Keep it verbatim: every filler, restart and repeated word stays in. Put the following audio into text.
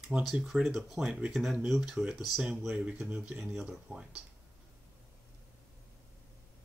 Once we've created the point, we can then move to it the same way we can move to any other point.